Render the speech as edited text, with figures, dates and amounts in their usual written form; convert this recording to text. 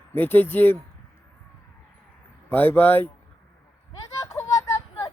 Meteciğim. Bay bay. Neden kovadan?